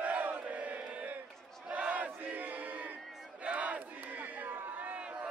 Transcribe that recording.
Brasil!